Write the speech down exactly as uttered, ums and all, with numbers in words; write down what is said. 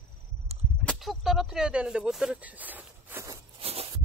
툭 떨어뜨려야 되는데 못 떨어뜨렸어.